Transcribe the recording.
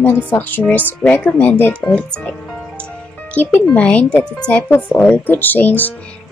Manufacturer's recommended oil type. Keep in mind that the type of oil could change.